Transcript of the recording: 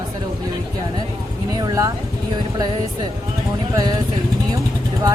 അവസരം ഉപയോഗിക്കുകയാണ്. ഇങ്ങനെയുള്ള ഈ ഒരു players, morning players ഇനിയും ഒരുപാട്.